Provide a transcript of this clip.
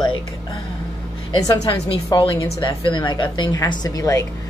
Like, and sometimes me falling into that feeling like a thing has to be like